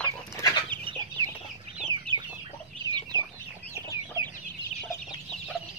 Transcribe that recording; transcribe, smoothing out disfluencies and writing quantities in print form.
(no speech)